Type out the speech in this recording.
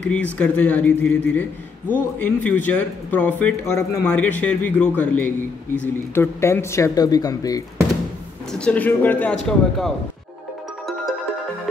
Increase करते जा रही है धीरे धीरे, वो in future profit और अपना मार्केट शेयर भी ग्रो कर लेगी इजीली। तो 10th chapter भी कंप्लीट। तो चलो शुरू करते हैं आज का वर्कआउट।